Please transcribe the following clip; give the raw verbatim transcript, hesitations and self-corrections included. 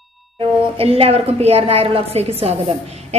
Hello, എല്ലാവർക്കും P R Nair വ്ളോഗ്സിലേക്ക് സ്വാഗതം.